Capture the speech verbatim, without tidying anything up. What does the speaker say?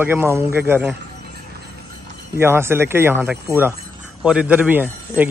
के मामू के घर हैं, यहाँ से लेके यहाँ तक पूरा, और इधर भी हैं एक।